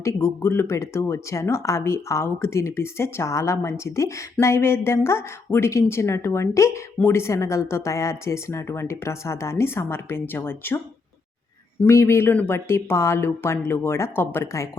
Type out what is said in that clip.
గుగ్గుళ్ళు పెడుతూ వచ్చాను. అవి ఆవుకు తినిపిస్తే చాలా మంచిది. నైవేద్యంగా ఉడికించినటువంటి ముడి శనగలతో తయారు చేసినటువంటి ప్రసాదాన్ని సమర్పించవచ్చు. మీ వీలును బట్టి పాలు, పండ్లు కూడా, కొబ్బరికాయ.